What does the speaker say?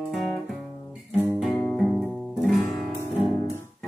(no speech)